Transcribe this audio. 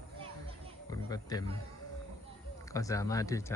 คนก็เต็ม ก็สามารถที่จะ